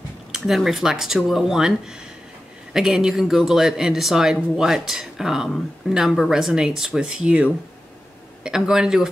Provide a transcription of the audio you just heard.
Then reflects to a 1. Again, you can Google it and decide what number resonates with you. I'm going to do a